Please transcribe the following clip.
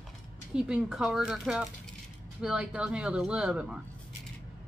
Heaping quarter cup. We like those, maybe I'll do a little bit more.